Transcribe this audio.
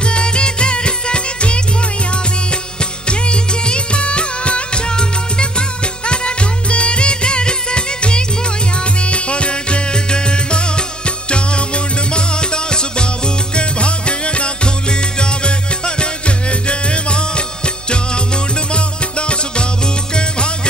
કરે દર્શન જે કોઈ આવે. જય જય માં ચામુંડ માં, તારા ડુંગરે દર્શન જે કોઈ આવે. અરે જય જય માં ચામુંડ માં, દાસ બાબુ કે ભાગ્ય ના ખુલી જાવે. અરે જય જય માં ચામુંડ માં, દાસ બાબુ કે ભાગ્ય.